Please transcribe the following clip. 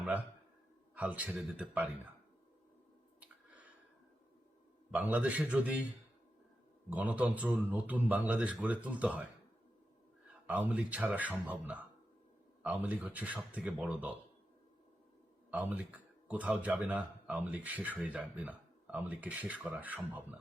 আমরা হাল ছেড়ে দিতে পারি না। বাংলাদেশে যদি গণতন্ত্র, নতুন বাংলাদেশ গড়ে তুলতে হয়, আওয়ামী লীগ ছাড়া সম্ভব না। আওয়ামী লীগ হচ্ছে সব থেকে বড় দল। আওয়ামী লীগ কোথাও যাবে না, আওয়ামী লীগ শেষ হয়ে যাবে না, আওয়ামী লীগকে শেষ করা সম্ভব না।